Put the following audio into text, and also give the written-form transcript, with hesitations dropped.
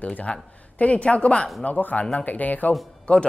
Tử chẳng hạn. Thế thì theo các bạn nó có khả năng cạnh tranh hay không? Câu trả